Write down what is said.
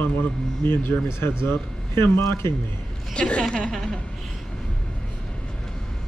On one of me and Jeremy's heads up, him mocking me.